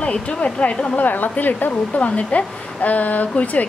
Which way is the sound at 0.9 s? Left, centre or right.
Left.